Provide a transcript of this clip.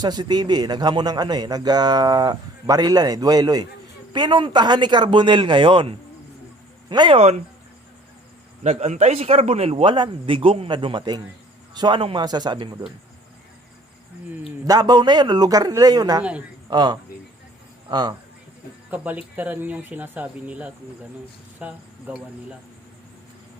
Sa CCTV, eh, naghamon ng ano eh, barilan eh, duelo eh. Pinuntahan ni Carbonell ngayon. Ngayon, nagantay si Carbonell, walang Digong na dumating. So anong masasabi mo doon? Davao na yun, lugar nila yun ha. Oo nga eh. Oh. Oh. Kabaliktaran yung sinasabi nila kung gano'n sa gawa nila.